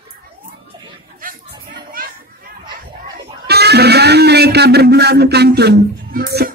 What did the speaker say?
Berjalan mereka berdua ke kantin.